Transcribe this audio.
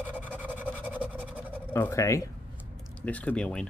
Okay. This could be a win.